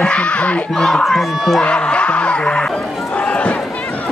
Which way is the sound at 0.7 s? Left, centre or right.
Centre.